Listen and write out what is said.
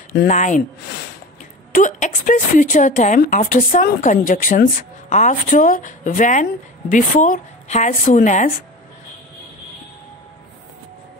9. To express future time after some conjunctions, after, when, before, as soon as.